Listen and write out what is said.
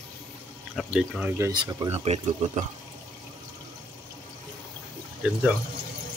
Update ko kayo guys kapag napaitlog ko to. Ganda oh.